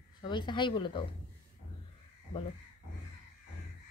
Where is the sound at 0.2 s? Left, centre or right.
Centre.